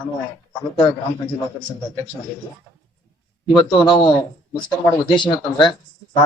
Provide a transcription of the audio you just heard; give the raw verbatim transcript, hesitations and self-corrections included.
ನಾನು ತಾಲೂಕಾ ಗ್ರಾಮ ಪಂಚಾಯತ್ ನೌಕರ ಸಂಘದ ಅಧ್ಯಕ್ಷ. ಇವತ್ತು ನಾವು ಮುಷ್ಕರ ಮಾಡುವ ಉದ್ದೇಶ ಏನಂತಂದ್ರೆ.